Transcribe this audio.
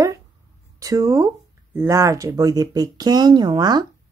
To larger. Voy de pequeño a